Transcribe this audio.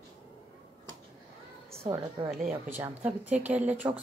Sonra böyle yapacağım. Tabii tek elle çok